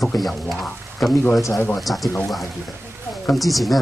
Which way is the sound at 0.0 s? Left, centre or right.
Centre.